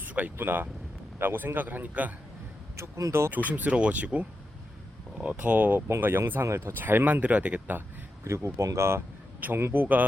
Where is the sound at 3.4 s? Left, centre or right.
Right.